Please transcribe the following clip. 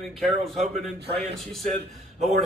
And Carol's hoping and praying. She said, Lord,